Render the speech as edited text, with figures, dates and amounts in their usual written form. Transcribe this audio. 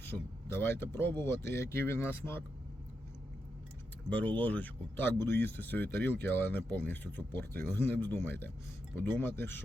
Що, давайте пробувати, який він на смак. Беру ложечку. Так, буду їсти з цієї тарілки, але не повністю цю порцію. Не вздумайте подумати, що.